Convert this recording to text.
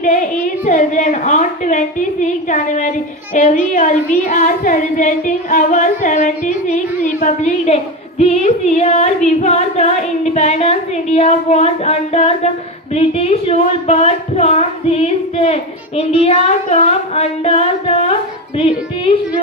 Day is celebrated on 26 January. Every year we are celebrating our 76th Republic Day. This year before the independence, India was under the British rule, but from this day India come under the British rule.